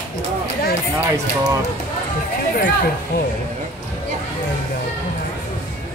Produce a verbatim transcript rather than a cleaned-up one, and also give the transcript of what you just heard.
Nice, Bob. Two very good holes. And uh,